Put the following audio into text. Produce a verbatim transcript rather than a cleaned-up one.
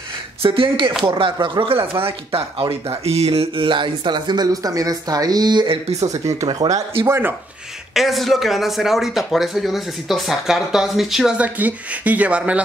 Se tienen que forrar, pero creo que las van a quitar ahorita. Y la instalación de luz también está ahí. El piso se tiene que mejorar. Y bueno, eso es lo que van a hacer ahorita. Por eso yo necesito sacar todas mis chivas de aquí y llevármelas.